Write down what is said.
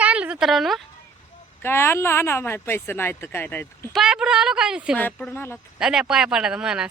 आणलं जत्रा? काय आणलं? आणा माय, पैसे नाही तर काय नाही. पाय पडून आलो काय नसते? पाय पडून आला. दादा, पाय पडायचा मना.